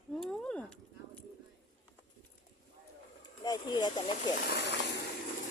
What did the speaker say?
ได้ที่แล้วแต่ไม่เผ็ด